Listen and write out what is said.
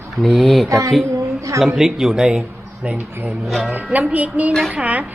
นี่กะทิ การทำ น้ำพริกอยู่ในนี้แล้ว น้ำพริกนี่นะคะ